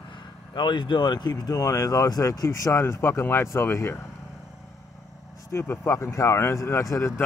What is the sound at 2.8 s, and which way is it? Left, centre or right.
Speech, left.